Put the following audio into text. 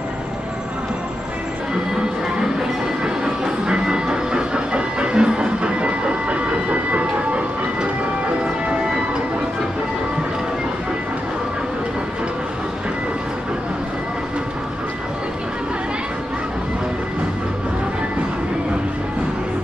많은 관심 부탁드리겠습니다. 감사합니다.